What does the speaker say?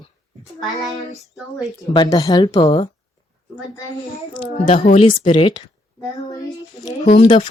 While I am still waiting. But the Helper, But the Helper, the Holy Spirit, the Holy Spirit, whom the